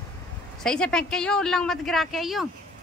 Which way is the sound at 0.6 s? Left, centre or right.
Centre.